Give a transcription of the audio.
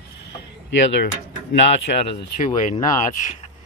The other notch out of the two-way notch.